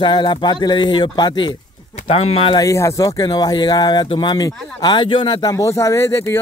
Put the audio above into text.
A la Pati le dije yo, Pati, tan mala hija sos que no vas a llegar a ver a tu mami. Ah, Jonathan, vos sabés de que yo